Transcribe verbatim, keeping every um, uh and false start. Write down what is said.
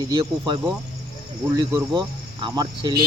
দিয়ে কুপাইব, গুলি করব আমার ছেলে।